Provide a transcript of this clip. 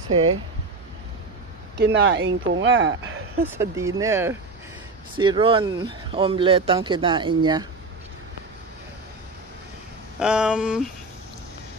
Kasi kinain ko nga sa dinner. Si Ron, omelette ang kinain niya.